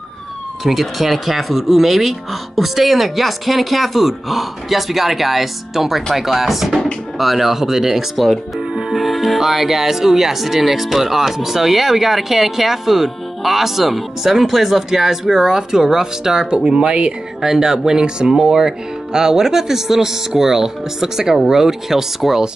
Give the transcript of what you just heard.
Can we get the can of cat food? Ooh, maybe? Oh, stay in there. Yes, can of cat food. Yes, we got it, guys. Don't break my glass. Oh, no, I hope they didn't explode. All right, guys. Ooh, yes, it didn't explode. Awesome. So, yeah, we got a can of cat food. Awesome. 7 plays left, guys. We are off to a rough start, but we might end up winning some more. What about this little squirrel? This looks like a roadkill squirrel.